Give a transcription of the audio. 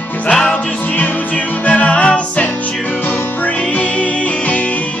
'Cause I'll just use you, then I'll set you free.